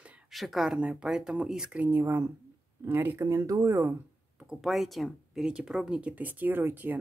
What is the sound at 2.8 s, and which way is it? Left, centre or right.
Speech, right.